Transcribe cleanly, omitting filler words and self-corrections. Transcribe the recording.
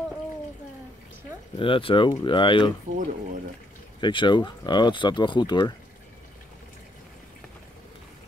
Oren. Ja, zo. Ja, joh. Voor de oren. Kijk zo. Oh, het staat wel goed hoor.